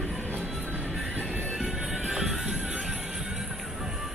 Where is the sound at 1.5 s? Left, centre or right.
Centre.